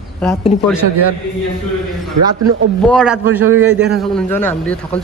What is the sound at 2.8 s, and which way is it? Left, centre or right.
A man's voice, centre.